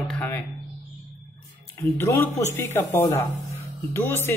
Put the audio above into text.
उठावें। द्रोणपुष्पी का पौधा 2 से